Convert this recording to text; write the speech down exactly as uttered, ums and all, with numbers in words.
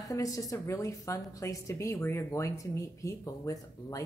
Anthem is just a really fun place to be where you're going to meet people with like.